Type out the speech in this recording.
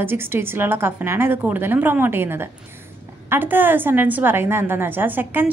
സ്റ്റിച്ചിലുള്ള കഫനാണ് ഇത് കൂടുതലും പ്രൊമോട്ട് ചെയ്യുന്നത്. അടുത്ത സെൻറ്റൻസ് പറയുന്നത് എന്താണെന്ന് വെച്ചാൽ, സെക്കൻഡ്